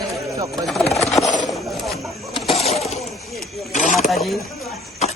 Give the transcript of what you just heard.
જય માતાજી.